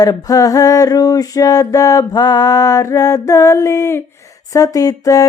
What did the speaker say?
ಗರ್ಭಹರುಷದ ಭಾರದಲ್ಲಿ ಸತಿತ.